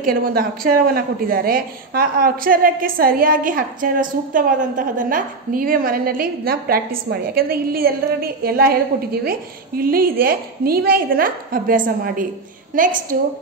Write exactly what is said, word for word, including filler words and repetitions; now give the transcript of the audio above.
ಕೆಲವೊಂದು ಅಕ್ಷರವನ್ನು ಕೊಟ್ಟಿದ್ದಾರೆ. ಆ ಅಕ್ಷರಕ್ಕೆ ಸರಿಯಾಗಿ ಅಕ್ಷರ ಸೂಕ್ತವಾದಂತಹದನ್ನು ನೀವೇ ಮನೆಯಲ್ಲಿ ಇದನ್ನ ಪ್ರಾಕ್ಟೀಸ್ ಮಾಡಿ. ಯಾಕೆಂದರೆ ಇಲ್ಲಿ ಎಲ್ಲರಲ್ಲಿ ಎಲ್ಲ ಹೇಳ್ಕೊಟ್ಟಿದ್ದೀವಿ, ಇಲ್ಲಿ ಇದೆ, ನೀವೇ ಇದನ್ನು ಅಭ್ಯಾಸ ಮಾಡಿ. ನೆಕ್ಸ್ಟು.